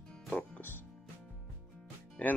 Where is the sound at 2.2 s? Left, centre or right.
Left.